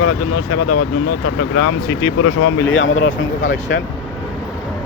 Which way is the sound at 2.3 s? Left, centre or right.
Left.